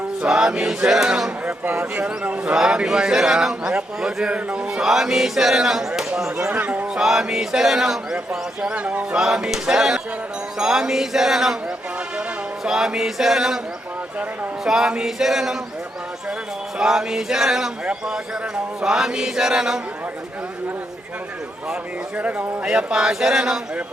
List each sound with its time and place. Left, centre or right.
0.3 s a man's voice: centre
2.4 s a man's voice: centre
6.5 s speech: right
7.0 s a man's voice: centre
9.1 s a man's voice: centre
12.6 s a man's voice: centre
14.6 s a man's voice: centre
16.7 s a man's voice: centre
22.2 s a man's voice: right
22.6 s a man's voice: centre